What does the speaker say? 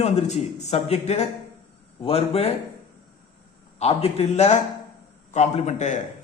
வந்துருச்சு. Subject, verb, object இல்ல, compliment.